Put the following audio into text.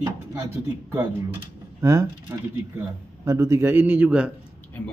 Ngadu tiga dulu. Hah? Ngadu tiga. Ngadu tiga ini juga.